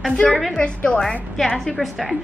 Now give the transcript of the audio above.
Absorbent? Superstore. Yeah, Superstore.